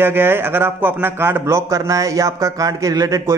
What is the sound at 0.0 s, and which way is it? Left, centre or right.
A man's voice, right.